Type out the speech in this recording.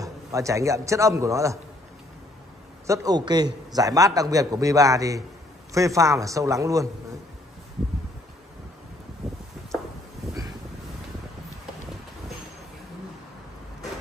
Và trải nghiệm chất âm của nó rồi. Rất ok. Giải bát đặc biệt của B3 thì phê pha và sâu lắng luôn. Đấy.